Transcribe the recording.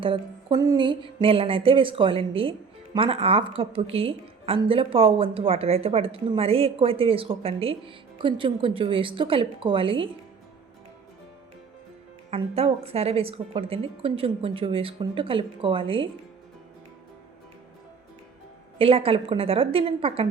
తర్వాత కొన్ని నీళ్ళనైతే వేసుకోవాలండి. మన హాఫ్ కప్పుకి అందులో పావు వంతు వాటర్ అయితే పడుతుంది. మరీ ఎక్కువైతే వేసుకోకండి, కొంచెం కొంచెం వేస్తూ కలుపుకోవాలి. అంతా ఒకసారి వేసుకోకూడదండి, కొంచెం కొంచెం వేసుకుంటూ కలుపుకోవాలి. ఇలా కలుపుకున్న తర్వాత దీనిని పక్కన.